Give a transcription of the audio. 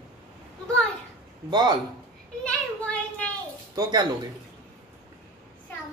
Ball. Ball? नहीं, ball नहीं। तो क्या लोगे?